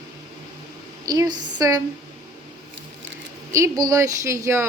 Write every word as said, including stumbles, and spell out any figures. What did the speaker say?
І все. І була ще я.